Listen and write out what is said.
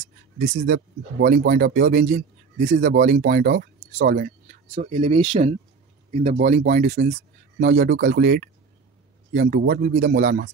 This is the boiling point of pure benzene. This is the boiling point of solvent. So elevation in the boiling point difference. Now you have to calculate M2. What will be the molar mass?